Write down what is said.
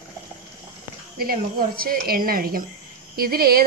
ഇതിൽ നമുക്ക് കുറച്ച് എണ്ണ ഒഴിക്കും. ഇതിൽ.